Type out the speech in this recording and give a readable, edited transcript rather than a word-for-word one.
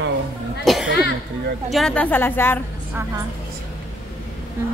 Jonathan Salazar. Ajá.